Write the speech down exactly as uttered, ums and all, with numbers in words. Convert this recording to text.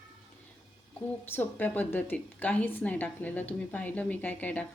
खूप सोप्या पद्धतीत, काहीच नाही टाकलेलं. तुम्ही पाहिलं मी काय काय टाकलं.